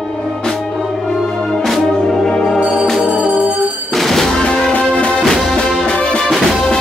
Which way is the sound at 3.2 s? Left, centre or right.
Right.